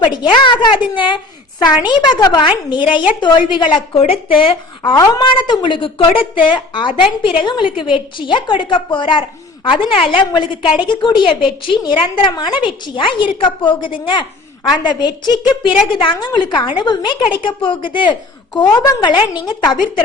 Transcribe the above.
ஆகாதுங்க. சனி பகவான் நிறைய தோல்விகளை கொடுத்து அவமானத்தை உங்களுக்கு கொடுத்து அதன் பிறகு உங்களுக்கு வெற்றியை கொடுக்க போறார். அதனால உங்களுக்கு கிடைக்கக்கூடிய வெற்றி நிரந்தரமான வெற்றியா இருக்க போகுதுங்க. அந்த வெற்றிக்கு பிறகுதாங்க உங்களுக்கு அனுபவமே கிடைக்க போகுது. கோபங்களை நீங்க தவிர்த்து.